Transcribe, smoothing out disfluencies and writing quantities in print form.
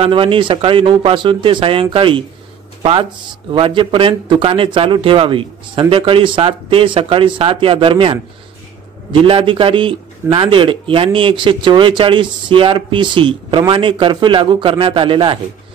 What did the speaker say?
बांधवांनी सकाळी 9 पासून ते सायंकाळी 5 वाजेपर्यंत दुकाने चालू ठेवावी. संध्याकाळी 7 ते सकाळी 7 या दरम्यान जिल्हाधिकारी नांदेड यांनी 144 CrPC प्रमाणे कर्फ्यू लागू करण्यात आलेला आहे.